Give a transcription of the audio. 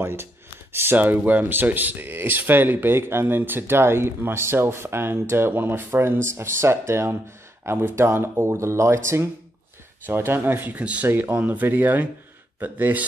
So it's fairly big. And then today, myself and one of my friends have sat down and we've done all the lighting. So I don't know if you can see on the video, but this